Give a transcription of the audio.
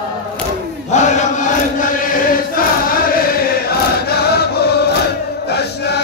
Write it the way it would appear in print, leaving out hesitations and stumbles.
حرم اندر.